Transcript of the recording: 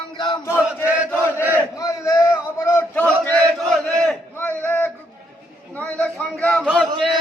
সংগ্রাম চলছে, চলবে। নইলে অবরোধ চলছে, চলবে। নইলে সংগ্রাম চলছে।